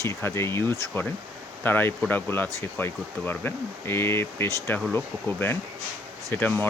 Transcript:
কাজে ইউজ করেন, তারা এই প্রোডাক্টগুলো আজকে ক্রয় করতে পারবেন। এই পেস্টটা হলো কোকো ব্যান্ড, সেটা।